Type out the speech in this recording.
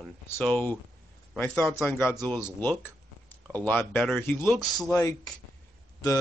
So, my thoughts on Godzilla's look, a lot better. He looks like the